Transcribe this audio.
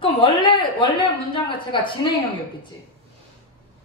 그럼 원래 문장 자체가 진행형이었겠지.